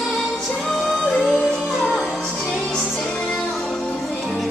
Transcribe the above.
Chariots chase down the wind.